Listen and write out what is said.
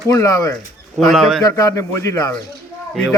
કોણ લાવે? કોણ લાવે? ભાજપ સરકારને મોદી લાવે. એવું.